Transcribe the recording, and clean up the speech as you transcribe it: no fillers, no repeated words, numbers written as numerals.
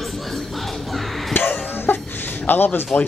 I love his voice.